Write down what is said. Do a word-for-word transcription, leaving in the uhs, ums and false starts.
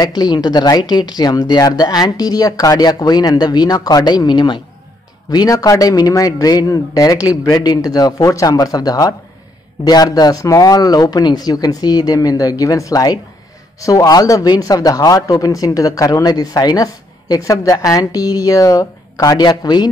Directly into the right atrium. They are the anterior cardiac vein and the vena cordii minimae. Vena cordii minimae drain directly bred into the four chambers of the heart. They are the small openings, you can see them in the given slide. So all the veins of the heart opens into the coronary sinus except the anterior cardiac vein.